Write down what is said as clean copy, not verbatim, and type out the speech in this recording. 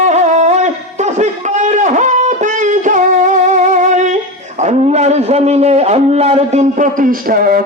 তৌফিক বাইর হবে জয়। আল্লাহর জমিনে আল্লাহর দিন প্রতিষ্ঠা।